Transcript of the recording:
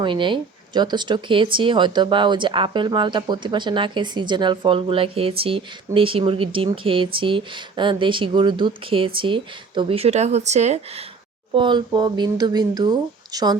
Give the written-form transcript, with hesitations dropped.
হয় নাই, যথেষ্ট খেয়েছি। হয়তো বা ওই যে আপেল মালটা প্রতি মাসে না খেয়ে সিজনাল ফলগুলা খেয়েছি, দেশি মুরগির ডিম খেয়েছি, দেশি গরুর দুধ খেয়েছি। তো বিষয়টা হচ্ছে অল্প অল্প বিন্দু বিন্দু।